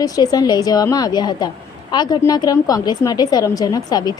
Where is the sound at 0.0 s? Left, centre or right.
Centre.